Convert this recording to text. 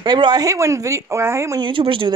Hey, bro, I hate when YouTubers do this.